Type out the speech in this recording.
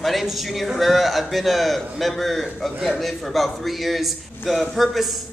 My name's Junior Herrera. I've been a member of GetLitt for about 3 years. The purpose